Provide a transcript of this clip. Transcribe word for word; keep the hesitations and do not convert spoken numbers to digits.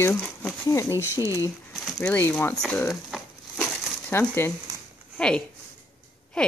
Apparently she really wants to something. Hey. Hey.